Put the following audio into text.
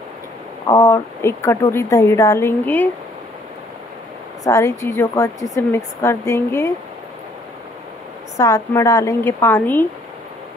और एक कटोरी दही डालेंगे। सारी चीज़ों को अच्छे से मिक्स कर देंगे। साथ में डालेंगे पानी।